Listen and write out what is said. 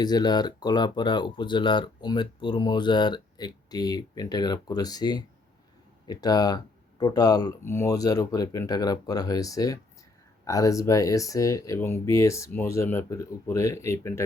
জেলার কলাপাড়া উপজেলার উমেদপুর মৌজার একটি পেন্টাগ্রাফ করেছি। এটা টোটাল মৌজার উপরে পেন্টাগ্রাফ করা হয়েছে। RS by SA এবং বিএস মৌজা ম্যাপের উপরে এই।